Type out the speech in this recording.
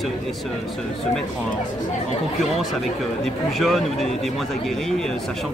Et se mettre en concurrence avec des plus jeunes ou des moins aguerris, sachant.